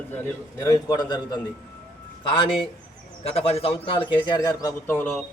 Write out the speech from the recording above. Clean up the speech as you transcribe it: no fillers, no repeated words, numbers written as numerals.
నిర్వహించుకోవడం జరుగుతుంది. కానీ గత 10 సంవత్సరాలు కేసీఆర్ గారి ప్రభుత్వంలో